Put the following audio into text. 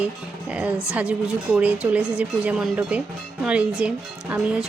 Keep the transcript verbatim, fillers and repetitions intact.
সাজুগুজু করে চলে এসেছে পূজা মণ্ডপে। আর এই যে আমিও।